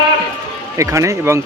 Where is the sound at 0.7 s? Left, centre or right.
Centre.